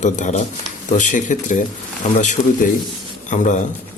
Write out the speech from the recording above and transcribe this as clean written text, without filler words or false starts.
ধারা। তো সেক্ষেত্রে আমরা শুরুতেই আমরা